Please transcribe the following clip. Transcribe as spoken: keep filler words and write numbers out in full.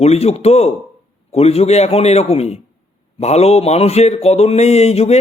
কলিযুগ তো, কলিযুগে এখন এরকমই, ভালো মানুষের কদর নেই এই যুগে।